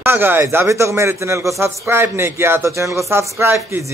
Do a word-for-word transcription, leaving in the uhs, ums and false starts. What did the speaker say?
हाँ गाइस, अभी तक मेरे चैनल को सब्सक्राइब नहीं किया तो चैनल को सब्सक्राइब कीजिए।